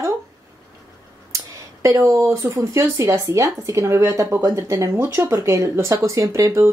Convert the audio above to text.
Pero su función sí la hacía, así que no me voy a tampoco a entretener mucho porque lo saco siempre en productos.